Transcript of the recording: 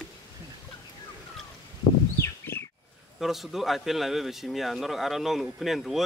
Norok sudu IPL naibai bai simiya, norok aro nokni opinion rwui.